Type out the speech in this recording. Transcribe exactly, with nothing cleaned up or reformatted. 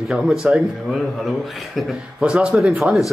Dich auch mal zeigen. Jawohl, hallo. Was lassen wir denn fahren jetzt?